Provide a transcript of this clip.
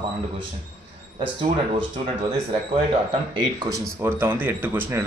12 question. Student, ஒரு student வந்து is required to attempt 8 questions. ஒருத்தன் வந்து 8 கொஷின்.